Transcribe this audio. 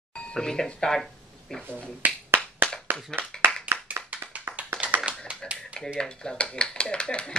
So we can start speaking only. Maybe I'll clap again.